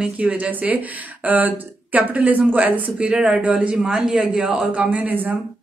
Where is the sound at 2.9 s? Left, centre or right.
Right.